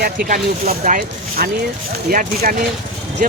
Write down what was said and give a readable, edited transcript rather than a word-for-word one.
या ठिकाणी उपलब्ध आहेत आणि या ठिकाणी जे.